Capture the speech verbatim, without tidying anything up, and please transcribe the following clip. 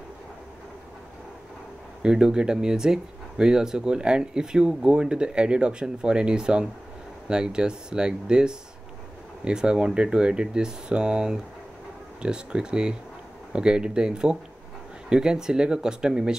You do get a music, which is also cool. And if you go into the edit option for any song, like just like this, if I wanted to edit this song, just quickly, okay, edit the info, you can select a custom image.